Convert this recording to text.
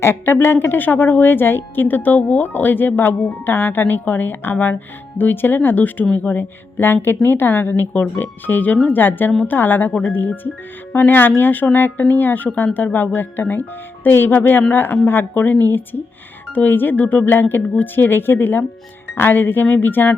একটা ব্ল্যাঙ্কেটে সবার হয়ে যায়, কিন্তু তবুও ওই যে বাবু টানাটানি করে, আবার দুই ছেলে না দুষ্টুমি করে, ব্ল্যাঙ্কেট নিয়ে টানাটানি করবে, সেই জন্য যার যার মতো আলাদা করে দিয়েছি। মানে আমি আর সোনা একটা নিই আর সুকান্ত আর বাবু একটা নেই, তো এইভাবে আমরা ভাগ করে নিয়েছি। তো এই যে দুটো ব্ল্যাঙ্কেট গুছিয়ে রেখে দিলাম। আর এদিকে আমি বিছানা।